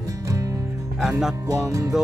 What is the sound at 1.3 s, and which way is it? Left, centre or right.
Music, right.